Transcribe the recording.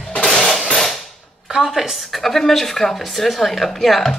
Carpets, I've been measured for carpets, did I tell you? Yeah.